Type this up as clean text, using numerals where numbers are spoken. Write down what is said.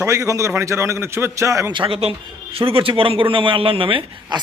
সবাইকে খন্দকার ফার্নিচারে অনেক অনেক শুভেচ্ছা এবং স্বাগতম। শুরু করছি পরম করুণাময় আল্লাহর নামে।